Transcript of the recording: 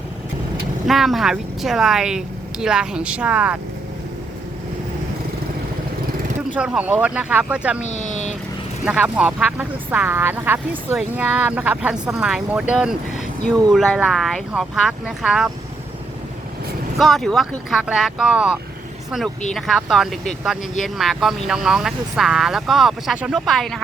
หน้ามหาวิทยาลัยกีฬาแห่งชาติ ชุมชนของโอ๊ตนะครับก็จะมีนะครับหอพักนักศึกษานะครับที่สวยงามนะครับทันสมัย modern อยู่หลาย ๆ หอพักนะครับ ก็ถือว่าคึกคักและก็สนุกดีนะครับ ตอนดึก ๆ ตอนเย็น ๆ มาก็มีน้องๆนักศึกษา แล้วก็ประชาชนทั่วไปนะคะ